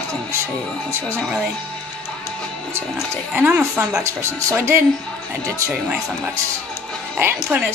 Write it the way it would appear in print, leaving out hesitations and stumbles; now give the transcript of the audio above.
Thing to show you, which wasn't really much of an update. And I'm a Funbox person, so I did show you my Funbox. I didn't put a